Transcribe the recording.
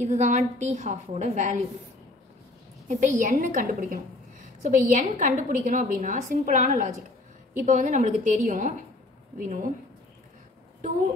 இதுதான் D ஹாஃபோட value. இப்போ என் கண்டுபிடிக்கணும். ஸோ இப்போ என் கண்டுபிடிக்கணும் அப்படின்னா சிம்பிளான லாஜிக். இப்போ வந்து நம்மளுக்கு தெரியும், we know 2.